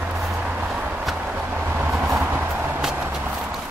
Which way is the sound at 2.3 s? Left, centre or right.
Right.